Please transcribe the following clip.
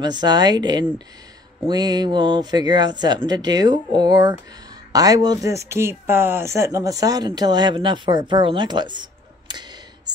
Aside and we will figure out something to do, or I will just keep setting them aside until I have enough for a pearl necklace.